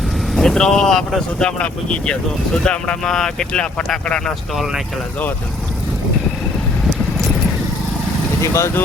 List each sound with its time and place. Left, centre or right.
0.3 s speech: centre
4.5 s speech: centre
8.4 s speech: left